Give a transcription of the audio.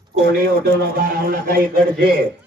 कोणी उठून उभा राहू नका इकडचे.